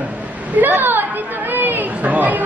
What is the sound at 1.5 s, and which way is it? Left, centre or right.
Chatter, right.